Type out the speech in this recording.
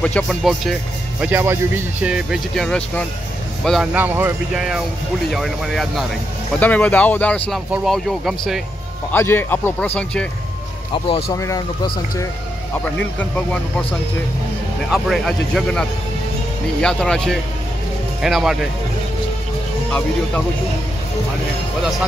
56 ભોગ છે. પછી આ બાજુ બીજી છે વેજીટેરિયન રેસ્ટોરન્ટ. બધા નામ હવે બીજા અહીંયા હું ભૂલી જાઉં એટલે મને યાદ ના રહી. પણ તમે બધા આવો, દાર સલામ ફરવા આવજો, ગમશે. પણ આજે આપણો પ્રસંગ છે, આપણો સ્વામિનારાયણનો પ્રસંગ છે, આપણા નીલકંઠ ભગવાનનો પ્રસંગ છે ને આપણે આજે જગન્નાથની યાત્રા છે, એના માટે આ વિડીયો ઉતારું છું અને બધા.